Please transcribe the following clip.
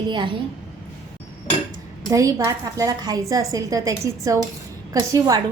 आहे. दही भात आपल्याला खायचं असेल तर त्याची चव कशी वाढवू.